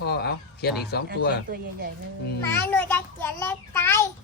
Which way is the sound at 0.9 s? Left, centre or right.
Left.